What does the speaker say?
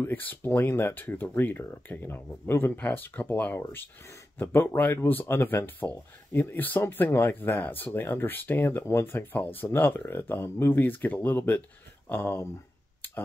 Explain that to the reader. Okay, you know, we're moving past a couple hours. The boat ride was uneventful. You know, something like that, so they understand that one thing follows another. Movies get a little bit